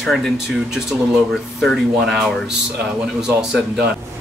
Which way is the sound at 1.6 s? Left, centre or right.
Centre.